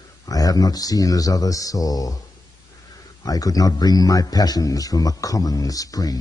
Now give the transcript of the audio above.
I have not seen as others saw. I could not bring my passions from a common spring.